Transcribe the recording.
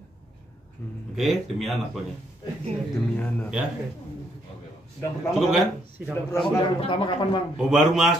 Oke, demi anak pokoknya. Demi anak. Ya. Sidang pertama Cukup kan? Sidang pertama kapan, Bang? Oh, baru masuk.